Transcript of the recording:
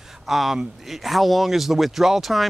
How long is the withdrawal time?